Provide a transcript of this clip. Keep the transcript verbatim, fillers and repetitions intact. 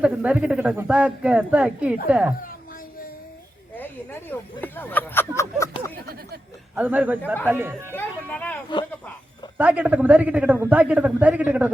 தரிக்கிட்ட கிடக்கும் தாக்க தாக்கிட்ட. ஏய், என்னடி உன் புரியல வர? அது மாதிரி கொஞ்சம் தள்ளி. ஏய், சொல்லுங்கப்பா. தாக்கிட்டத்துக்கும் தறிக்கிட்டு கிடக்கும் தாக்கிட்டத்துக்கும் தறிக்கிட்டு கிடக்கும்.